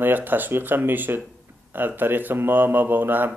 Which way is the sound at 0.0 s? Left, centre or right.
Right.